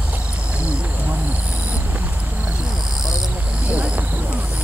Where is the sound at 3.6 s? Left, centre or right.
Centre.